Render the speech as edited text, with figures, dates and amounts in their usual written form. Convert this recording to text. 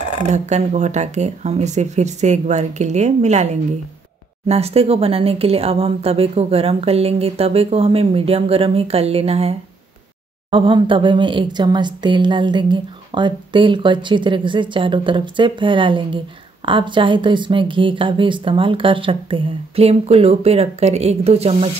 ढक्कन को हटा के हम इसे फिर से एक बार के लिए मिला लेंगे। नाश्ते को बनाने के लिए अब हम तवे को गरम कर लेंगे। तवे को हमें मीडियम गरम ही कर लेना है। अब हम तवे में 1 चम्मच तेल डाल देंगे और तेल को अच्छी तरीके से चारों तरफ से फैला लेंगे। आप चाहे तो इसमें घी का भी इस्तेमाल कर सकते हैं। फ्लेम को लो पे रखकर 1-2 चम्मच।